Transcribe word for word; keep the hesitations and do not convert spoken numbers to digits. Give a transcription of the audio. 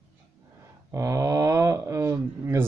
А,